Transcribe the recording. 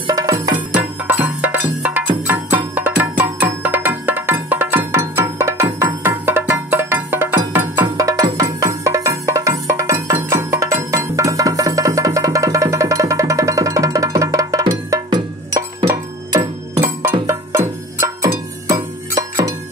(no speech)